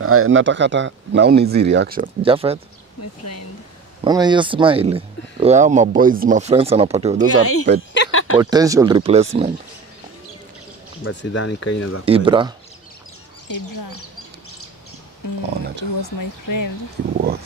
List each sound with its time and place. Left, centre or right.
0.0 s speech: right; by 2.6 s centre
4.0 s speech: centre
7.3 s speech: left
7.9 s a sound: left
8.4 s speech: centre
11.1 s speech: left
12.1 s speech: centre
16.0 s speech: left